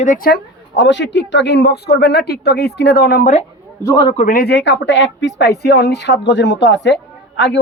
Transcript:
দেখছেন অবশ্যই টিকটকে ইনবক্স করবেন না, টিকটকে স্ক্রিনে দেওয়া নাম্বারে যোগাযোগ করবেন। এই যে এই কাপড়টা এক পিস পাইছি, অনলি 7 গজের মতো আছে। আগে।